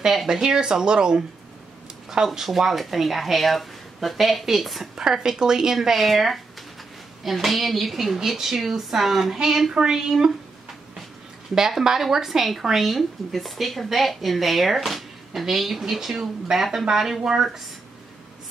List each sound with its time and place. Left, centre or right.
0.0 s speech: centre
0.3 s speech: centre
4.9 s speech: centre
5.8 s speech: centre
11.8 s speech: centre